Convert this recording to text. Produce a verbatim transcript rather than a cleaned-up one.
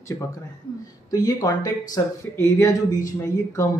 चिपक रहे हैं। तो ये contact surface area जो बीच में ये कम।